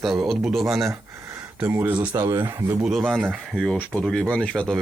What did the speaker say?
Zostały odbudowane. Te mury zostały wybudowane już po II wojnie światowej.